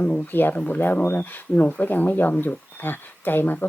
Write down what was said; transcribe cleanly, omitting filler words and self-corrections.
หนูเพลียไปหมดแล้วหนูก็ยังไม่ยอมหยุดค่ะใจมันก็